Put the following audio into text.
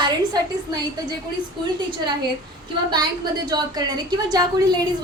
पॅरेंट्ससाठीच नाही, तर जे कोणी स्कूल टीचर आहेत किंवा बँकमध्ये जॉब करणारे किंवा ज्या कोणी लेडीज.